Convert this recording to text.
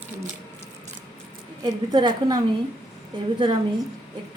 এর ভিতর আমি একটু।